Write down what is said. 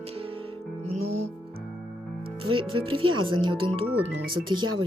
Ви прив'язані один до одного за диявольським.